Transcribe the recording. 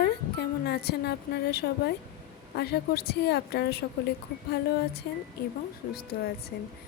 কেমন আছেন আপনারা সবাই? আশা করছি আপনারা সকলে খুব ভালো আছেন এবং সুস্থ আছেন।